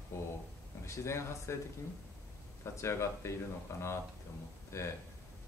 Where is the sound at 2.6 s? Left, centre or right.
Left.